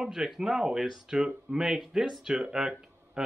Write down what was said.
Project now is to make this to a